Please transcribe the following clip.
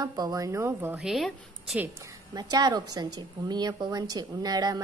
પવનો વહે છે. માં ચાર ઓપ્શન છે. ભૂમિય પવન છે ઉનાળામાં.